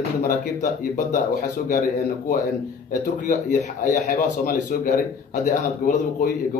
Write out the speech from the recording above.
Maraakiibta iyo badda waxaa soo gaaray kuwa Turkiga iyo ayaa xeebaha Soomaaliya soo gaaray, haddii ahnad gobolada waqooyi iyo.